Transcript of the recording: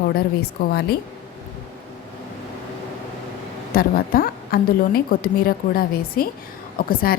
Powder వేసుకోవాలి. తర్వాత అందులోనే కొత్తిమీర కూడా వేసి ఒకసారి.